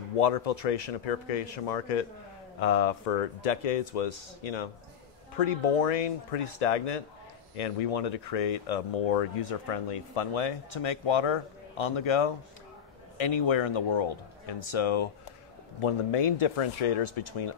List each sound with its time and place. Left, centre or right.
0.2 s speech: left
2.6 s speech: left
5.4 s a man's voice: left